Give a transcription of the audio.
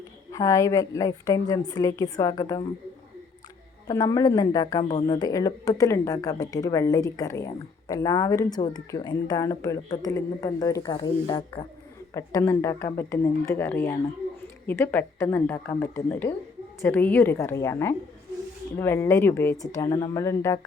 Hi, life time ജെംസിലേക്ക് സ്വാഗതം. അപ്പം നമ്മളിന്ന് ഉണ്ടാക്കാൻ പോകുന്നത് എളുപ്പത്തിൽ ഉണ്ടാക്കാൻ പറ്റിയൊരു വെള്ളരിക്കറിയാണ്. അപ്പം എല്ലാവരും ചോദിക്കും, എന്താണ് ഇപ്പോൾ എളുപ്പത്തിൽ ഇന്നിപ്പോൾ എന്താ ഒരു കറി ഉണ്ടാക്കുക, പെട്ടെന്ന് ഉണ്ടാക്കാൻ പറ്റുന്ന എന്ത് കറിയാണ്? ഇത് പെട്ടെന്ന് ഉണ്ടാക്കാൻ പറ്റുന്നൊരു ചെറിയൊരു കറിയാണ്. ഇത് വെള്ളരി ഉപയോഗിച്ചിട്ടാണ് നമ്മൾ ഉണ്ടാക്കുന്നത്.